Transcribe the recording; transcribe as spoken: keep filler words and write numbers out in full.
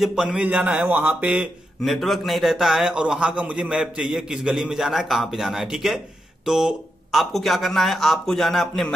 पनवेल जाना है, वहाँ पे नेटवर्क नहीं रहता है और वहाँ का मुझे मैप चाहिए, किस गली में जाना है, कहाँ पे जाना है, ठीक है। तो आपको क्या करना है, आपको जाना है अपने।